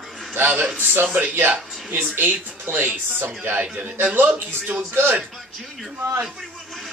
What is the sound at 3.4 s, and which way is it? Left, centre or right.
Speech, right.